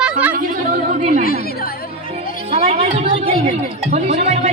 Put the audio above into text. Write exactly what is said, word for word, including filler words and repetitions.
সামনে কিন্তু দোল পূর্ণিমা, সবাই কিন্তু দোল খেলবে, হোলি সবাই।